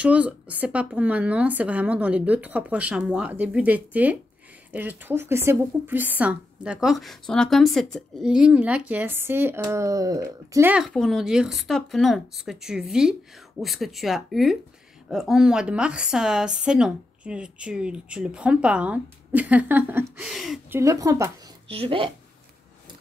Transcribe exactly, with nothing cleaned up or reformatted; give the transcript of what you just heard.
Chose, c'est pas pour maintenant, c'est vraiment dans les deux, trois prochains mois, début d'été. Et je trouve que c'est beaucoup plus sain, d'accord? On a quand même cette ligne-là qui est assez euh, claire pour nous dire stop, non, ce que tu vis ou ce que tu as eu euh, en mois de mars, c'est non. Tu, tu, tu le prends pas, hein. Tu le prends pas. Je vais